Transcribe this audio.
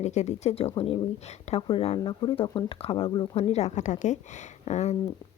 রেখে দিচ্ছে। যখনই আমি ঠাকুরের রান্না করি তখন খাবারগুলো ওখানেই রাখা থাকে।